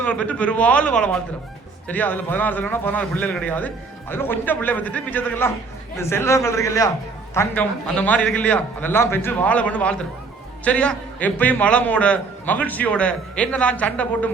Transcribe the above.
பெற்று பெருவாழ்வு வாழ வாழ்த்துறோம். சரியா? அதுல 16 செல்வம்னா 16 பிள்ளைகள் கிடையாது. அதுல கொஞ்சம் பிள்ளை பெற்றுட்டு மிச்சத்துக்கெல்லாம் இந்த செல்வங்கள் இருக்கு இல்லையா, தங்கம் அந்த மாதிரி இருக்கு இல்லையா, அதெல்லாம் பெற்று வாழ பண்ணி வாழ்த்துறோம். சரியா? எப்பயும் வளமோட மகிழ்ச்சியோட என்னதான் சண்டை போட்டு.